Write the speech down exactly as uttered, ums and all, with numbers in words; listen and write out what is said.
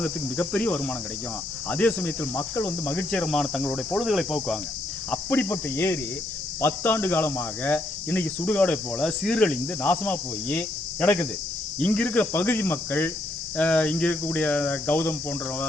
மிகப்பெரிய வருமானம் கிடைக்கும். அதே சமயத்தில் மக்கள் வந்து மகிழ்ச்சிகரமான தங்களுடைய பொழுதுகளை போக்குவாங்க. அப்படிப்பட்ட ஏரி பத்தாண்டு காலமாக இன்னைக்கு சுடுகாடை போல சீரழிந்து நாசமாக போய் கிடக்குது. இங்கே இருக்கிற பகுதி மக்கள், இங்கே இருக்கக்கூடிய கௌதம் போன்ற.